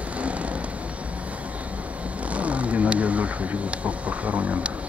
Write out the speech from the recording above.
Геннадий Адольфович был похоронен.